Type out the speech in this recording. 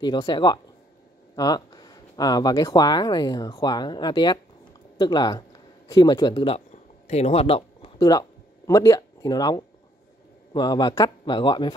Thì nó sẽ gọi. Đó. Và cái khóa này khóa ATS, tức là khi mà chuyển tự động thì nó hoạt động tự động, mất điện thì nó đóng và cắt và gọi máy.